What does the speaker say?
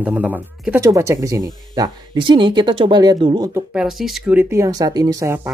Teman-teman. Kita coba cek di sini. Nah, di sini kita coba lihat dulu untuk versi security yang saat ini saya pakai.